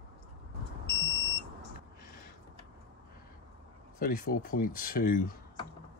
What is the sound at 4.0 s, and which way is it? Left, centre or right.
Speech, left.